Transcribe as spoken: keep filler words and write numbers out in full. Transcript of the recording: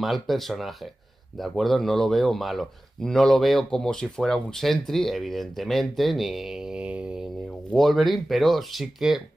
Mal personaje, ¿de acuerdo? No lo veo malo. No lo veo como si fuera un Sentry, evidentemente, ni, ni un Wolverine, pero sí que